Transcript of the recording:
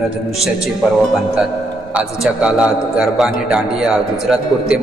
धनुष्याचे पर्व बनतात. आजच्या काळात गरबा आणि दांडिया गुजरातपुरते.